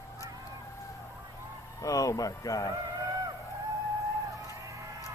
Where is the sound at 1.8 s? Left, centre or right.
Left.